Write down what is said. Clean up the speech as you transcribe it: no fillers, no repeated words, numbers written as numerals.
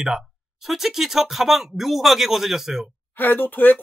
솔직히 저 가방 묘하게 거슬렸어요. 해도토의.